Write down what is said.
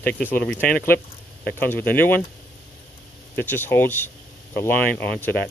Take this little retainer clip that comes with the new one. That just holds the line onto that.